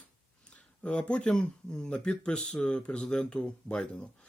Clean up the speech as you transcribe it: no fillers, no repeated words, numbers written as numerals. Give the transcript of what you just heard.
А потім на підпис президенту Байдену.